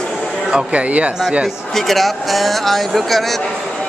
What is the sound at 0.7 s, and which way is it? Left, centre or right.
Speech, right.